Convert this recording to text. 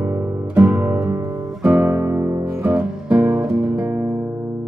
(no speech)